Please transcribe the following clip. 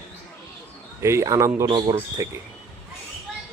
এই আনন্দনগর থেকে।